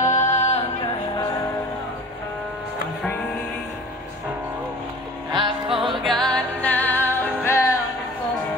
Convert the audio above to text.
Younger, I'm free. I've forgotten how it felt before.